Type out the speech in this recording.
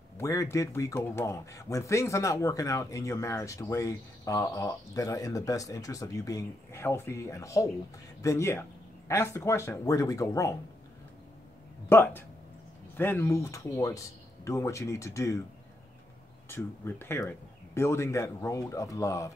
Where did we go wrong? When things are not working out in your marriage the way that are in the best interest of you being healthy and whole, then yeah, ask the question, where did we go wrong? But then move towards doing what you need to do to repair it, building that road of love.